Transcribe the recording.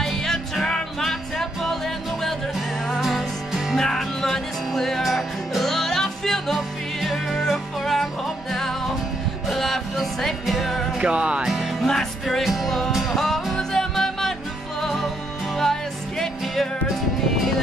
I enter my temple in the wilderness. My mind is clear, Lord, I feel no fear, for I'm home now. I feel safe here. God. My spirit glows and my mind will flow. I escape here to meet.